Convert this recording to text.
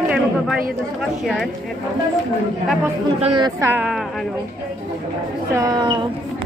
Kaya magbabayad doon sa cashier. Ito. Tapos punta na sa, ano, sa